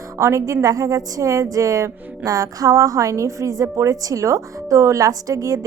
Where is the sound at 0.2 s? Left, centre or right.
Right.